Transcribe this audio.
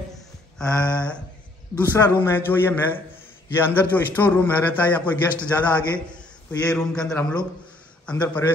दूसरा रूम है जो ये अंदर जो स्टोर रूम है रहता है, या कोई गेस्ट ज़्यादा आ गए तो ये रूम के अंदर हम लोग अंदर प्रवेश।